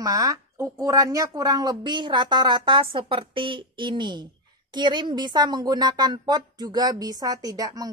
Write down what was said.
Ukurannya kurang lebih rata-rata seperti ini. Kirim bisa menggunakan pot, juga bisa tidak menggunakan.